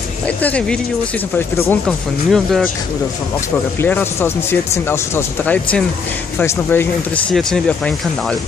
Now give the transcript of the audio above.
Weitere Videos, wie zum Beispiel der Rundgang von Nürnberg oder vom Augsburger Plärrer 2014, auch 2013, falls noch welchen interessiert, findet ihr auf meinem Kanal.